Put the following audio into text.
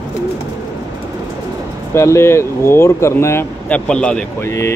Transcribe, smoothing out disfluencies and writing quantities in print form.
پہلے غور کرنا اے، ایہہ پلا دیکھو،